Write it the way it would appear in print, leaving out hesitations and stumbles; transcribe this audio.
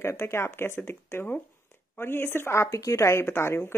करता है कि आप कैसे दिखते हो। और ये सिर्फ आप ही की राय बता रही हूँ।